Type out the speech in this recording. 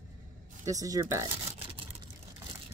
This is your bed.